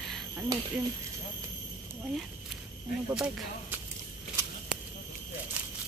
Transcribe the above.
Ano yun? Oh, ayan. Ano magbabike?